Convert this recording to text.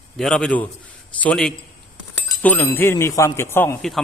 เดี๋ยวเราไปดู ส่วนอีกตัวหนึ่งที่มีความเกี่ยวข้องที่ทำ